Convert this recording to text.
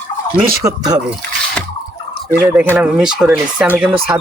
মিশ করতে হবে। এই যে দেখেন আমি মিশ করে নিচ্ছি। আমি কিন্তু।